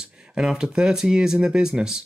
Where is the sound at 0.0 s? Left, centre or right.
Centre.